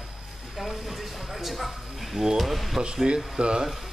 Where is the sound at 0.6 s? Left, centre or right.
Centre.